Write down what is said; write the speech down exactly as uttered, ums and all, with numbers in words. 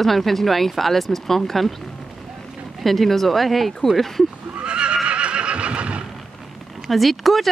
Dass man Quintino eigentlich für alles missbrauchen kann. Quintino so, oh hey, cool. Sieht gut.